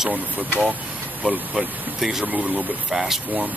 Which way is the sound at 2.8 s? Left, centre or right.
Centre.